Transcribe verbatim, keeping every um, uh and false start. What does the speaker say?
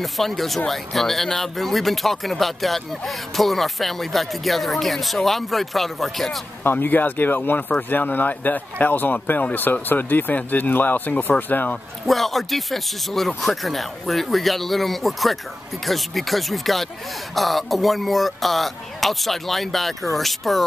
The fun goes away, and, Right. and I've been, we've been talking about that and pulling our family back together again. So I'm very proud of our kids. Um, you guys gave up one first down tonight. That that was on a penalty, so so the defense didn't allow a single first down. Well, our defense is a little quicker now. We, we got a little, we're quicker because because we've got uh, one more uh, outside linebacker or spur.